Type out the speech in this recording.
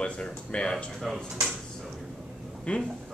Or may I? I thought it was worth selling. Hmm?